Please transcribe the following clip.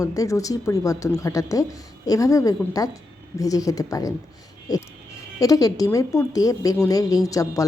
মধ্যে রুচির পরিবর্তন ঘটাতে এভাবে বেগুনটা ভেজে খেতে পারেন। এটাকে ডিমের পুর দিয়ে বেগুনের রিং চপ বলা।